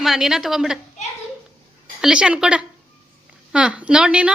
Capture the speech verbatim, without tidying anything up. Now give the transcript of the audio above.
ನೀನ ತಗೊಂಬಿಡು. ಅಲಿಶಾನ್ ಕೊಡ. ಹಾಂ, ನೋಡಿ ನೀನು.